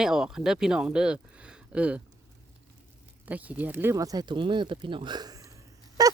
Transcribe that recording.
ไม่ออกเด้อพี่น้องเด้อ เออ แต่ขี้เดียดลืมเอาใส่ถุงมือตัวพี่น้อง